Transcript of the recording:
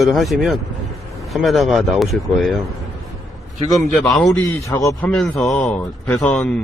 하시면 카메라가 나오실 거예요. 지금 이제 마무리 작업하면서 배선.